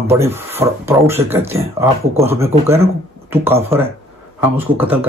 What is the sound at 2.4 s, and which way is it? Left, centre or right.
Speech, centre.